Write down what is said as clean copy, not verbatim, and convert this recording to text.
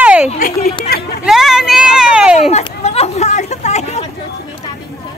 Lenny! Baka maano tayo.